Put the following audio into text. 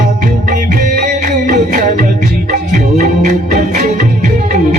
మేలులు తలచి స్తోత్రం చెల్లింతు.